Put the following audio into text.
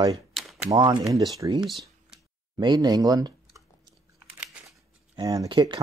By Mon Industries, made in England, and the kit